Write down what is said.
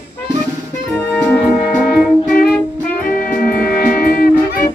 (no speech)